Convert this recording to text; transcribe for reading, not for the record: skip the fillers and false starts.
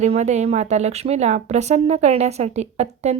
मध्ये माता लक्ष्मीला प्रसन्न करण्यासाठी अत्यंत.